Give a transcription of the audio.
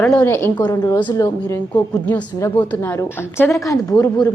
త్వరలోనే ఇంకో 2 రోజుల్లో మీరు ఇంకో గుడ్ న్యూస్ వినబోతున్నారు అని చంద్రకాంత్ బూరు బూరు.